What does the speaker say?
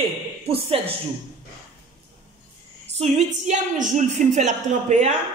Pou 7 jou. Sou uityèm jou l fin fè l ap tranpe a.